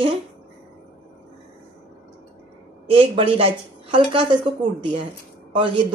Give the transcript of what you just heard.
एक बड़ी इलायची हल्का सा इसको कूट दिया है और ये।